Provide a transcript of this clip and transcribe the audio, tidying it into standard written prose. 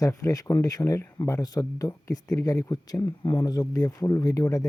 যারা ফ্রেশ কন্ডিশনের 12-14 কিস্তির গাড়ি খুঁজছেন, মনোযোগ দিয়ে ফুল ভিডিওটা।